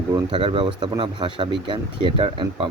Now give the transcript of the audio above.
গ্রন্থাগার ব্যবস্থাপনা, ভাষা বিজ্ঞান, থিয়েটার অ্যান্ড।